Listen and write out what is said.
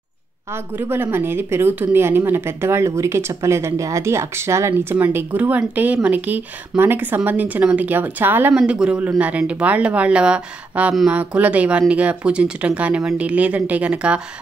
ఆ గురుబలం అనేది పెరుగుతుంది అని మన పెద్దవాళ్ళు ఊరికే చెప్పలేదండి. అది అక్షరాల నిజమండి. గురువు అంటే మనకి సంబంధించిన మందికి చాలామంది గురువులు ఉన్నారండి. వాళ్ళ వాళ్ళ కులదైవాన్ని పూజించటం కానివ్వండి, లేదంటే కనుక.